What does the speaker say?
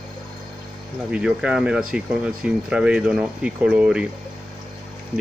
La videocamera si intravedono i colori.